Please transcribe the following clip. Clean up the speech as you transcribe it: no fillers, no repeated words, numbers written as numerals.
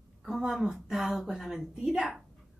¿Cómo hemos estado con la mentira?